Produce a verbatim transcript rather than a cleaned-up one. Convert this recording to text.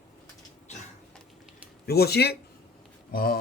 자, 요것이 어.